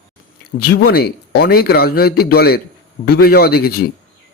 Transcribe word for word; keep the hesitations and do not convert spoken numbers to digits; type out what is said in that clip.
জীবনে অনেক রাজনৈতিক দলের ডুবে যাওয়া দেখেছি।